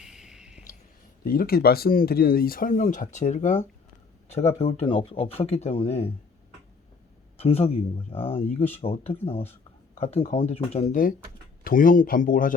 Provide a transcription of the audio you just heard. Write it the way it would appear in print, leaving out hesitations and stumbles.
이렇게 말씀드리는 이 설명 자체가 제가 배울 때는 없었기 때문에 분석인 거죠. 아, 이 글씨가 어떻게 나왔을까? 같은 가운데 중자인데 동형 반복을 하지.